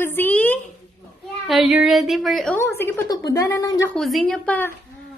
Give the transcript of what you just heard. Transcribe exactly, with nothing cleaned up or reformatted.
Jacuzzi? Are you ready for... Oh, sige pa, tupudan na ng jacuzzi niya pa.